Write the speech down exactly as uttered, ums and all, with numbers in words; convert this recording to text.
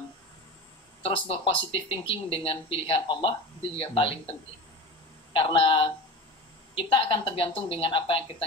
Terus berpositive thinking dengan pilihan Allah itu juga Ya. paling penting. Karena kita akan tergantung dengan apa yang kita